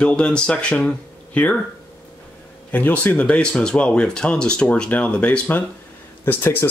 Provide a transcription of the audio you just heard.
Built-in section here. And you'll see in the basement as well, we have tons of storage down in the basement. This takes us